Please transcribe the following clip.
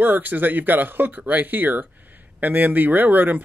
Works is that you've got a hook right here, and then the railroad